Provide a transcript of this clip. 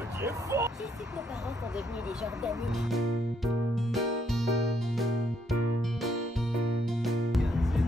J'ai su que nos parents sont devenus des genres d'amis.